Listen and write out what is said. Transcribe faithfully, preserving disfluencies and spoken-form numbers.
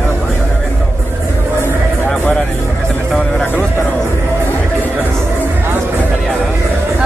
Por ahí un evento ya fuera de lo que es el estado de Veracruz, pero aquí yo les, les comentaría, ¿no?